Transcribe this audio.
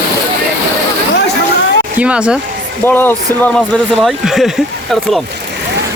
কি মাছ? বড় সিলভার মাছ বেঁধেছে ভাই, এটা তুলাম।